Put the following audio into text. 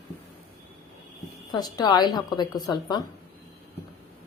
First oil ಹಾಕೋಬೇಕು ಸ್ವಲ್ಪ.